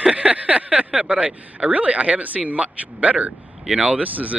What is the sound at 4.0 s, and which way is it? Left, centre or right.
Speech, right.